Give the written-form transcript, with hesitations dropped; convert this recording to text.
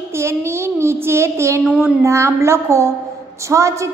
તેની નીચે તેનું નામ લખો. છ.